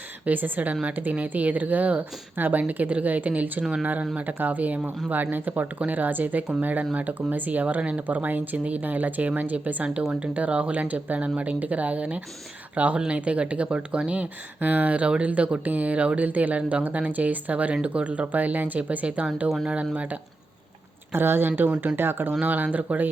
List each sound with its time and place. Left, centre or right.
0.3 s speech: right
10.0 s speech: right
21.1 s speech: right
22.3 s speech: right